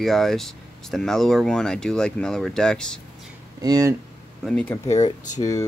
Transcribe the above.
Guys, it's the Mellower one. I do like Mellower decks. And let me compare it to